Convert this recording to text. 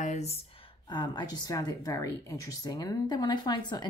I just found it very interesting. And then when I find